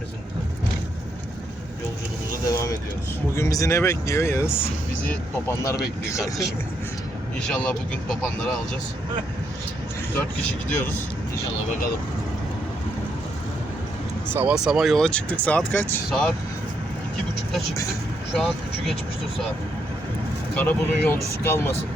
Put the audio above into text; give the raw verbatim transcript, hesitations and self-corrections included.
Yolculuğumuza devam ediyoruz. Bugün bizi ne bekliyor Yağız? Bizi topanlar bekliyor kardeşim. İnşallah bugün topanları alacağız. Dört kişi gidiyoruz. İnşallah bakalım. Sabah sabah yola çıktık. Saat kaç? Saat iki buçukta çıktık. Şu an üçü geçmiştir saat. Karaburun yolcusu kalmasın.